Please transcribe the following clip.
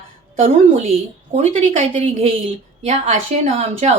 तरुण मुली कोणीतरी काहीतरी घेईल या आशेनं आमच्या.